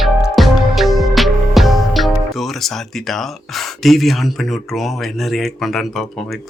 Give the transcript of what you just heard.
டோரை சாத்திட்டா. TV on பண்ணி விட்ருவோம். அவ என்ன ரியாக்ட் பண்ணுறான்னு பார்ப்போம். வெயிட்.